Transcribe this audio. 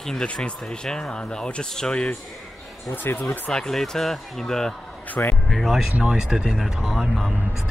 In the train station, and I'll just show you what it looks like later in the train. Right now is the dinner time. I'm